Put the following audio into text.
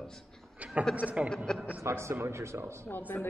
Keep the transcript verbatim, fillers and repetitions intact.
Talks amongst yourselves. Well, Ben.